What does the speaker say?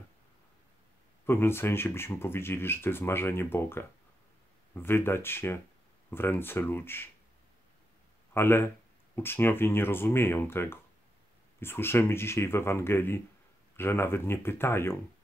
W pewnym sensie byśmy powiedzieli, że to jest marzenie Boga. Wydać się w ręce ludzi. Ale uczniowie nie rozumieją tego. I słyszymy dzisiaj w Ewangelii, że nawet nie pytają.